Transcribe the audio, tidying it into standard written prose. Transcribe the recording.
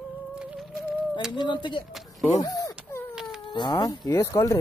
ಹಾ ಏಸ್ ಕಲ್ರಿ.